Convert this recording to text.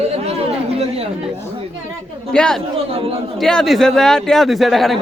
টিয়া দিছে, টিয়া দিছে, এটা।